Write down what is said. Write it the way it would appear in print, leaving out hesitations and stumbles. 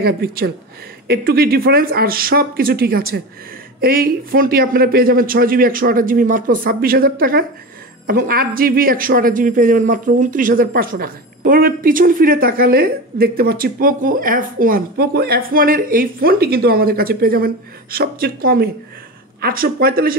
Megapixel, একটুকুই difference, আর সব কিছু ঠিক আছে। এই ফোনটি আপনারা পেয়ে যাবেন 6 জিবি 128 জিবি মাত্র 26,000 টাকায় এবং 8 জিবি 128 জিবি পেয়ে যাবেন মাত্র 29,500 টাকায়। পূর্বে পিছন ফিরে তাকালে দেখতে পাচ্ছি পোকো F1। Poco F1-এর এই ফোনটি কিন্তু আমাদের কাছে পেয়ে যাবেন সবচেয়ে কমে 845।